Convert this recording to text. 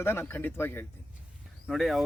ನಾನು ಖಂಡಿತವಾಗಿ ಹೇಳ್ತೀನಿ. ನೋಡಿ.